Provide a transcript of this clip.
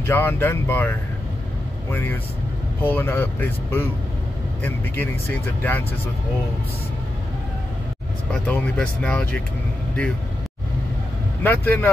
John Dunbar when he was pulling up his boot in the beginning scenes of Dances with Wolves. It's about the only best analogy I can do. Nothing.